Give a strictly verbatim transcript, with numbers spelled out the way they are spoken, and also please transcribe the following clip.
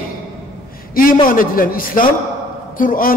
İman edilen İslam, Kur'an.